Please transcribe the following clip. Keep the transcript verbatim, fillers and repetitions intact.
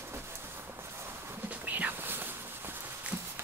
Mira.